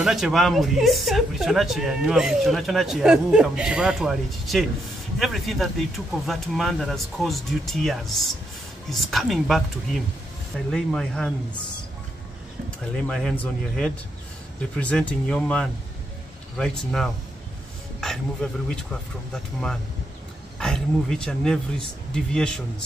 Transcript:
Kyonna kye baamuliisa, buli kyonna kye yanywa, buli kyonna kyonna kye yabuuka, buli kye baatwala ekikye, everything that they took of that man that has caused you tears is coming back to him. I lay my hands on your head, representing your man right now. I remove every witchcraft from that man. I remove each and every deviations.